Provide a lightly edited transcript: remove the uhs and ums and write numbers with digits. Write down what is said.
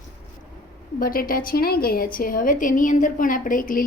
બટેટા છીણાઈ ગયા છે. હવે તેની અંદર પણ આપણે એક લીલી